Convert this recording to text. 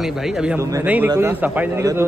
नहीं भाई, अभी हम नहीं कोई सफाई देने की।